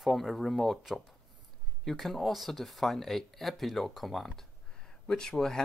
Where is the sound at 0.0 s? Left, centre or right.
Centre.